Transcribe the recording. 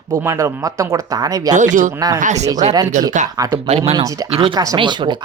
భూమండలం మొత్తం కూడా తానే వ్యాపించి ఉన్నానని తెలియజేయడానికి అటు మరి మనం ఈరోజు ఆకాశం వరకు.